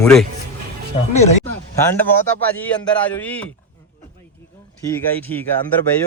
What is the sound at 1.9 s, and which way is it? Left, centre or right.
A man's voice, centre.